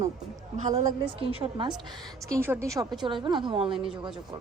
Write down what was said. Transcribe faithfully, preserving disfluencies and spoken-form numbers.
নব্বই। ভালো লাগলে screenshot must, screenshot দিয়ে শপে চলে আসবেন অথবা অনলাইনে যোগাযোগ করবেন।